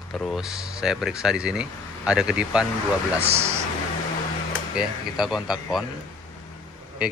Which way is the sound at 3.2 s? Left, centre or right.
Centre.